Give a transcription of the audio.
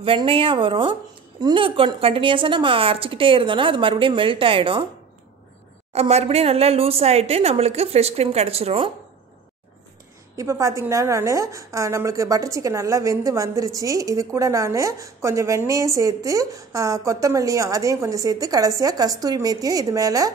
வெண்ணெயாக வரும். இன்னும் கண்டினியூஸாக நம்ம அரைச்சிக்கிட்டே இருந்தோம்னா அது மறுபடியும் மெல்ட் ஆகிடும். மறுபடியும் நல்லா லூஸ் ஆகிட்டு நம்மளுக்கு ஃப்ரெஷ் க்ரீம் கிடச்சிரும். இப்போ பார்த்திங்கன்னா நான் நம்மளுக்கு பட்டர் சிக்கன் நல்லா வெந்து வந்துருச்சு. இது கூட நான் கொஞ்சம் வெண்ணெயும் சேர்த்து கொத்தமல்லியும் அதையும் கொஞ்சம் சேர்த்து கடைசியாக கஸ்தூரி மேத்தியும் இது மேலே.